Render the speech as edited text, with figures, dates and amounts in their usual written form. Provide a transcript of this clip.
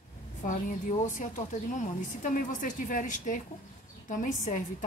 Farinha de osso e a torta de mamona. E se também vocês tiverem esterco, também serve, tá?